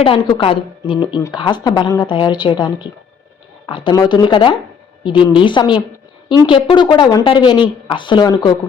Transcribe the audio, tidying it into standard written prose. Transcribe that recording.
కాదు, నిన్ను ఇంకాస్త బలంగా తయారు చేయడానికి. అర్థమవుతుంది కదా? ఇది నీ సమయం. ఇంకెప్పుడు కూడా ఒంటరివి అని అస్సలు అనుకోకు.